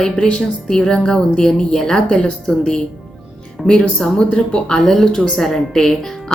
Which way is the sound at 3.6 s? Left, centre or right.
Left.